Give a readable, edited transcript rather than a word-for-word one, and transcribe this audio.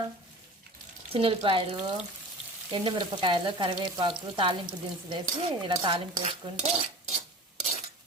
చిన్నులపాయలు, ఎండుమిరపకాయలు, కరివేపాకు, తాలింపు దినుసులు వేసి ఇలా తాలింపు వేసుకుంటే.